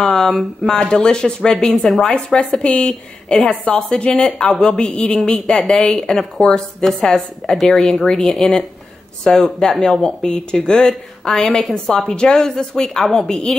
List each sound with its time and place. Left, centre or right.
0.0 s speech: centre
0.9 s a woman's voice: centre
1.7 s a woman's voice: centre
2.0 s a woman's voice: centre